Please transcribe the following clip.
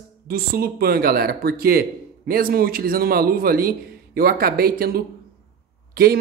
do Sulupan, galera, porque mesmo utilizando uma luva ali, eu acabei tendo queima.